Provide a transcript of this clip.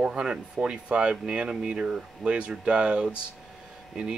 445 nanometer laser diodes in